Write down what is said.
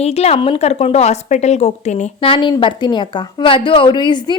ಈಗಲೇ ಅಮ್ಮನ್ ಕರ್ಕೊಂಡು ಹಾಸ್ಪಿಟಲ್ಗೆ ಹೋಗ್ತೀನಿ. ನಾನು ಇನ್ ಬರ್ತೀನಿ ಅಕ್ಕ. ವಧು ಅವರು ಇಸ್ ದಿನ.